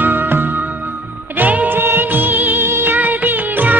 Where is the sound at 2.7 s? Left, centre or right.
Right.